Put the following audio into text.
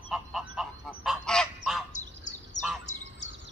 (no speech)